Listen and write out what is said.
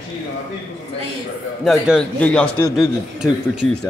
No, do y'all still do the 2 for Tuesday?